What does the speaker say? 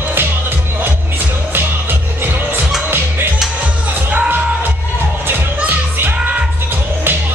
Father from home, he's no father. He goes home and barely knows his own daughter. Hold your nose, 'cause here goes the cold water.